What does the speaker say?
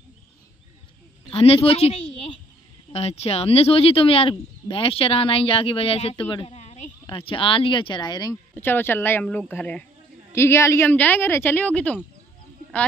हमने सोची, अच्छा हमने सोची तुम यार भैंस चराना ही जाकी वजह से तो बड़ अच्छा आलिया चराए रही। तो चलो चल रहा है हम लोग घर है। ठीक है आलिया, हम जाएंगे रे, चले होगी तुम?